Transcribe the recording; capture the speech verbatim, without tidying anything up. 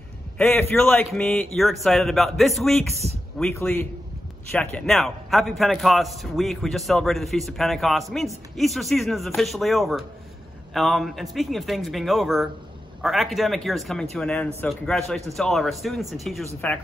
Hey, if you're like me, you're excited about this week's weekly check-in. Now, happy Pentecost week. We just celebrated the Feast of Pentecost. It means Easter season is officially over. Um, and speaking of things being over, our academic year is coming to an end, so congratulations to all of our students and teachers and faculty.